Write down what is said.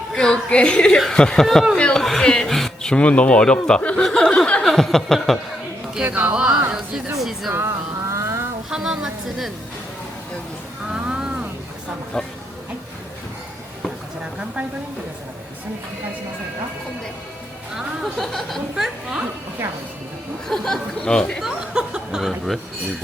오케이 오케이. 오케이 오케이. 주문 너무 어렵다. 오케가와 여기가 시즈오카. 하마마츠는 여기. 아. こちら乾杯ドリンクですので、一緒に乾杯しませんか？ 건배. 어. 왜? 왜? 이